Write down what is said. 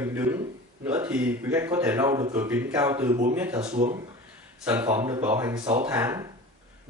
Đứng nữa thì quý khách có thể lau được cửa kính cao từ 4 mét trở xuống. Sản phẩm được bảo hành 6 tháng.